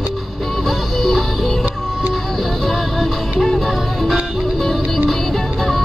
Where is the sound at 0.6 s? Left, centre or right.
Centre.